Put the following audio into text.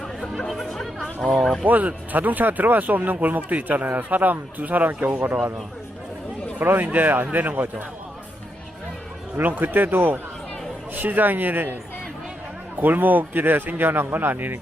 버스, 자동차 들어갈 수 없는 골목도 있잖아요. 사람 두 사람 겨우 걸어가는. 그럼 이제 안 되는 거죠. 물론 그때도 시장이 골목길에 생겨난 건 아니니까.